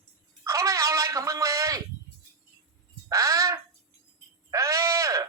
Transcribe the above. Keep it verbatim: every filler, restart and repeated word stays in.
เขาไม่เอาอะไรกับมึงเลย นะ เออ